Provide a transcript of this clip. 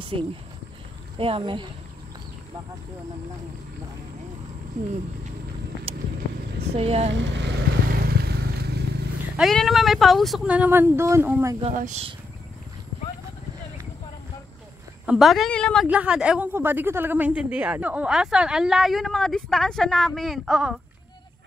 Sing. Kaya may. Bakasyonan lang. So, yan. Ayun na naman, may pausok na naman dun. Oh my gosh. Ang bagal nila maglakad. Ewan ko ba, di ko talaga maintindihan. Oo, asan? Ang layo ng mga distansya namin. Oo.